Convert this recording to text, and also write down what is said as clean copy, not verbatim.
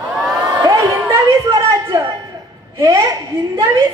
हे Hindavi Swarajya, हे Hindavi.